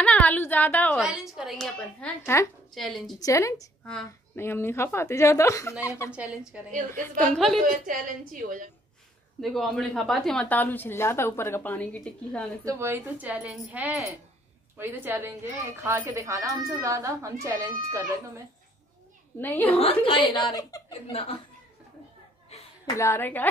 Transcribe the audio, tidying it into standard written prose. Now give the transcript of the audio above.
ना आलू ज्यादा और चैलेंज करेंगे अपन, हैं? हैं? चैलेंज। चैलेंज? हाँ। नहीं, हम नहीं खा पाते ज्यादा। नहीं, अपन चैलेंज करेंगे इस बार तो चैलेंज ही हो जाए। देखो हम नहीं खा पाते, हमारा तालू छिल जाता ऊपर का पानी की टिक्की खाने से। तो वही तो चैलेंज है, वही तो चैलेंज है, खा के दिखाना हमसे ज्यादा, हम चैलेंज कर रहे हैं तुम्हें। नहीं, हम हिला रहे इतना हिला रहे क्या?